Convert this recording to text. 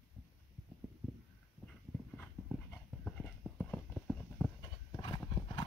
(no speech)